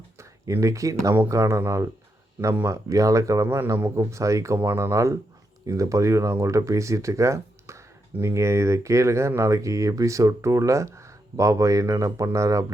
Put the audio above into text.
இன்றைக்கி நமக்கான நாள், நம்ம வியாழக்கிழமை நமக்கும் சாய்க்குமான நாள். இந்த பதிவு நான் உங்கள்கிட்ட பேசிகிட்ருக்கேன். நீங்கள் இதை கேளுங்க. நாளைக்கு எபிசோட் 2ல் பாபா என்னென்ன பண்ணார்.